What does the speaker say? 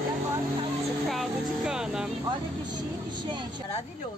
E agora o caldo de cana. Olha que chique, gente. Maravilhoso.